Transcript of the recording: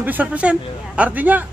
Hampir 100%. Artinya